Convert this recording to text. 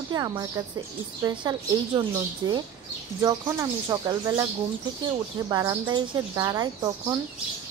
আমার কাছে স্পেশাল এই জন্য যে যখন আমি সকালবেলা ঘুম থেকে উঠে বারান্দায় এসে দাঁড়াই তখন।